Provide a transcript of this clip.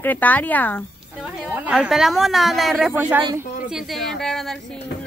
Secretaria. Ahorita la mona anda irresponsable. Se siente bien raro andar sin una.